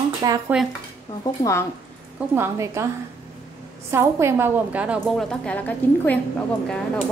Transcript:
3 khoen. Còn khúc ngọn thì có 6 khoen, bao gồm cả đầu bu là tất cả là có 9 khoen, bao gồm cả đầu bu.